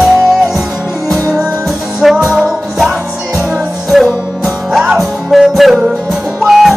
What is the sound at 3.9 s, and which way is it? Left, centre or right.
Music, centre.